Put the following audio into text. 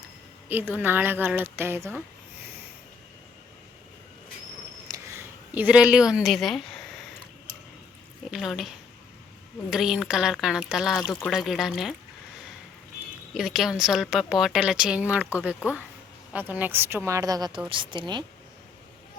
ಇದು ನಾಳೆಗೆ ಅರಳುತ್ತೆ ಇದು. ಇದರಲ್ಲಿ ಒಂದಿದೆ, ಇಲ್ಲಿ ನೋಡಿ, ಗ್ರೀನ್ ಕಲರ್ ಕಾಣುತ್ತಲ್ಲ, ಅದು ಕೂಡ ಗಿಡನೇ. ಇದಕ್ಕೆ ಒಂದು ಸ್ವಲ್ಪ ಪಾಟ್ ಎಲ್ಲ ಚೇಂಜ್ ಮಾಡ್ಕೋಬೇಕು, ಅದು ನೆಕ್ಸ್ಟು ಮಾಡಿದಾಗ ತೋರಿಸ್ತೀನಿ.